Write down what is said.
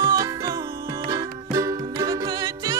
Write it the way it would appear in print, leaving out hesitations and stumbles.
A fool who never could do.